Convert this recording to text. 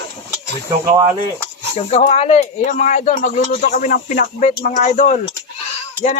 Lechong kawali. Yung kawali. Iyan mga idol, magluluto kami ng pinakbet mga idol. Yan.